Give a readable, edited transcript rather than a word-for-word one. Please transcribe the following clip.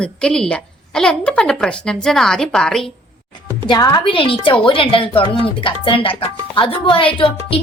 നിക്കലില്ല. അല്ല, എന്താ എന്റെ പ്രശ്നം? ചെന്ന് ആദ്യം പറ. രാവിലെ എണീച്ച ഓ രണ്ടെണ്ണം തുടങ്ങുന്നിട്ട് കച്ചറുണ്ടാക്കാം. അതും പോരായിട്ടോ.